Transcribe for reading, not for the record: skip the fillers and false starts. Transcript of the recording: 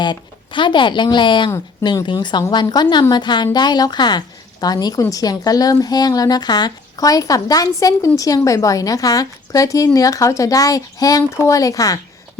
ด ถ้าแดดแรงๆ 1-2 วันก็นำมาทานได้แล้วค่ะ ตอนนี้กุนเชียงก็เริ่มแห้งแล้วนะคะ คอยกลับด้านเส้นกุนเชียงบ่อยๆนะคะ เพื่อที่เนื้อเขาจะได้แห้งทั่วเลยค่ะ